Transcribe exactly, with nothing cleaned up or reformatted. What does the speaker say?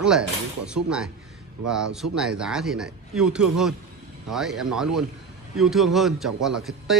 Lể của súp này. Và súp này giá thì lại yêu thương hơn. Đấy, em nói luôn, yêu thương hơn, chẳng qua là cái tên.